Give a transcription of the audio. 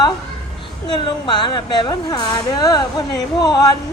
เงินโรงพยาบาลน่ะ8,500เด้อเพิ่นให้ผ่อน